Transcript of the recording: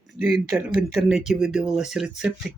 В інтернеті видивилась рецепт.